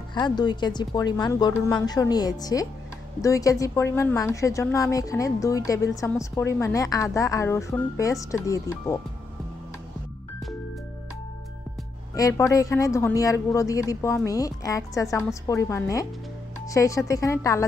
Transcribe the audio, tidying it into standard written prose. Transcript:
2 KG পরিমাণ গরুর মাংস নিয়েছি। 2 কেজি পরিমাণ মাংসের জন্য আমি এখানে 2 টেবিল চামচ পরিমাণে আদা আর রসুন পেস্ট দিয়ে দিব। এরপরে এখানে ধনিয়ার গুঁড়ো দিয়ে দিব আমি 1 চা চামচ পরিমাণে। সেই সাথে এখানে টালা